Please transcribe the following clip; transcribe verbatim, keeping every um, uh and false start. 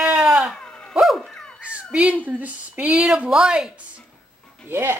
Woo! Speeding through the speed of light. Yeah.